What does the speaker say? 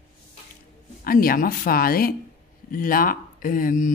Andiamo a fare la